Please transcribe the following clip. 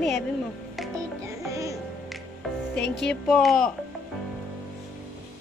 Sabi mo. Thank you po.